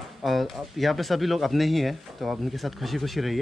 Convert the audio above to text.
और यहाँ पे सभी लोग अपने ही हैं, तो आप उनके साथ खुशी खुशी रहिए।